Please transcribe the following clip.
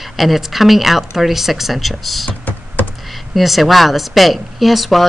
And it's coming out 36 inches. You're going to say, wow, that's big. Yes, well,